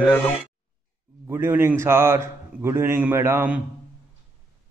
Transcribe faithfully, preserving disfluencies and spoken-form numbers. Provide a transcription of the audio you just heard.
Good evening sir, good evening madam.